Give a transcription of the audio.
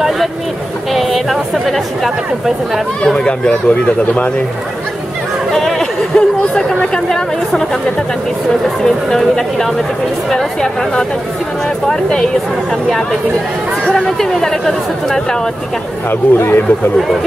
Accogliermi e la nostra bella città, perché è un paese meraviglioso. Come cambia la tua vita da domani? Non so come cambierà, ma io sono cambiata tantissimo in questi 29.000 km, quindi spero si aprano tantissime nuove porte e io sono cambiata, quindi sicuramente vedo le cose sotto un'altra ottica. Auguri e in bocca al lupo.